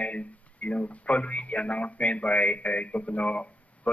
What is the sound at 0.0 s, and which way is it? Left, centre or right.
Speech, left.